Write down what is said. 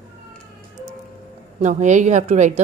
Now here you have to write the